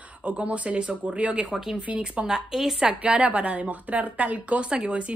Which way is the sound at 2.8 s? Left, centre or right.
Right.